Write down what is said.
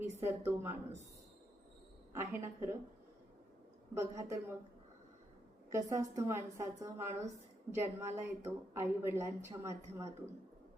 विसरतो माणूस. आहे ना खरं? बघा तर मग कसं असतं माणसाचं. माणूस जन्माला येतो आई वडिलांच्या माध्यमातून.